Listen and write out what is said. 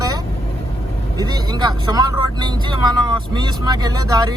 ఇది ఇంకా షుమాల్ రోడ్ నుంచి మనం స్మీస్మాకి వెళ్ళే దారి.